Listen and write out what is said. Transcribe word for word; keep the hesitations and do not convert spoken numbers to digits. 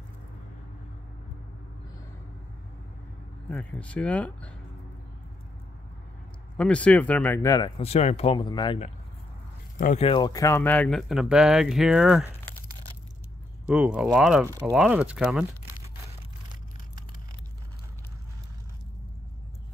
There, can you see that? Let me see if they're magnetic. Let's see if I can pull them with a magnet. Okay, a little cow magnet in a bag here. Ooh, a lot of a lot of it's coming.